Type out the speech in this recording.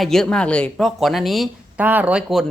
เยอะมากเลย เพราะก่อนหน้านี้ถ้า100คน